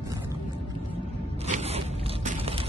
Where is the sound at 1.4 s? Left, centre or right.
Centre.